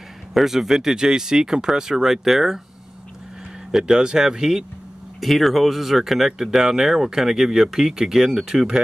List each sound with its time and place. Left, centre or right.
0.3 s speech: centre
3.7 s speech: centre